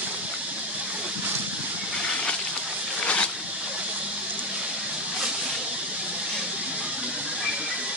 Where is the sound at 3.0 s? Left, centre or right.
Left.